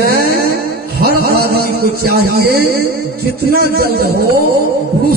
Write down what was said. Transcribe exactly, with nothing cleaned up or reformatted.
हर आदमी को चाहिए जितना जल्द हो गुरु।